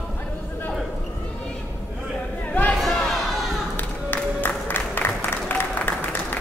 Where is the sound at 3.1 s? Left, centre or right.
Centre.